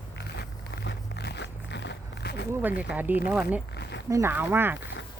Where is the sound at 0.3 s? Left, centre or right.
Left.